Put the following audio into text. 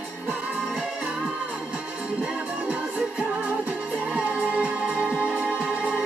Never was a cloud.